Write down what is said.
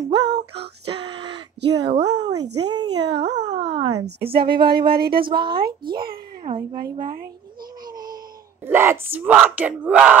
Roller coaster, you're always in your arms. Is everybody ready to ride? Yeah, everybody ready? Let's rock and roll!